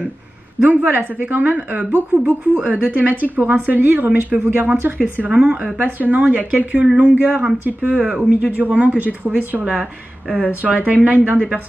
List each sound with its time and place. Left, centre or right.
0.7 s a woman's voice: right
2.5 s a woman's voice: right
5.3 s a woman's voice: right
7.8 s speech: centre
8.5 s a woman's voice: right
10.3 s a woman's voice: right